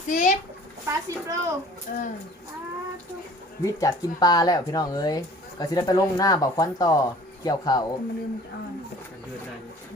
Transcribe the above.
10 ปลา10 โล เออ วิทย์จากกินปลาแล้วพี่น้องเอ้ยก็สิได้ไปลงหน้าเบาควันต่อเกี่ยวเขา มันลืมอ่อน เดือนใด